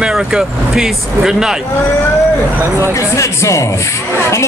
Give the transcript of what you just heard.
America. Peace. Good night. His heads off.